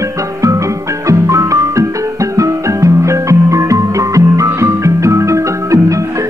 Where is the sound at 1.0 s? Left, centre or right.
Right.